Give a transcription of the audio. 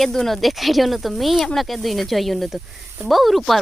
કેદુનો દેખાડ્યો નતો, મેં હમણાં કેદું જોયું નતું, તો બહુ રૂપારું.